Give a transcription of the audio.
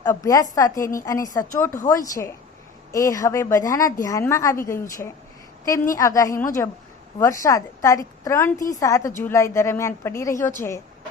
અભ્યાસ સાથેની અને સચોટ હોય છે એ હવે બધાના ધ્યાનમાં આવી ગયું છે. તેમની આગાહી મુજબ વરસાદ તારીખ 3થી 7 જુલાઈ દરમિયાન પડી રહ્યો છે.